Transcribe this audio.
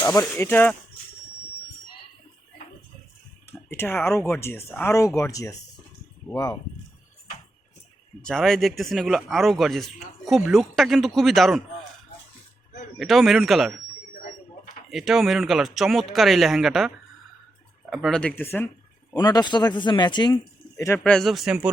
আবার এটা আরও গর্জিয়াস, আরও গর্জিয়াস। ওয়াও, যারাই দেখতেছেন এগুলো আরও গর্জিয়াস, খুব লুকটা কিন্তু খুবই দারুণ। এটাও মেরুন কালার, এটাও মেরুন কালার, চমৎকার এই লেহেঙ্গাটা আপনারা দেখতেছেন। ওনাটাসটা থাকতেছে ম্যাচিং, এটার প্রাইসও সেম।